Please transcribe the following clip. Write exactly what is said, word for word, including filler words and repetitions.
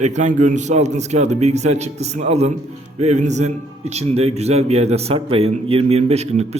Ekran görüntüsü aldığınız kağıdı bilgisayar çıktısını alın ve evinizin içinde güzel bir yerde saklayın. yirmi yirmi beş günlük bir